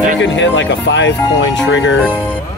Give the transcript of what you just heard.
You can hit like a 5-coin trigger.